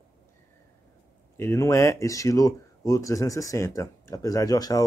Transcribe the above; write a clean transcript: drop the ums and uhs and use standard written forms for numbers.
Ele não é estilo o 360, apesar de eu achar